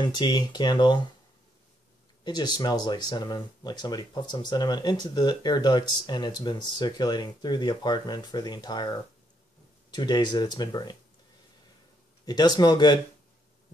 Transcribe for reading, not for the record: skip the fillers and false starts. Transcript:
Tea candle. It just smells like cinnamon, like somebody puffed some cinnamon into the air ducts and it's been circulating through the apartment for the entire 2 days that it's been burning. It does smell good.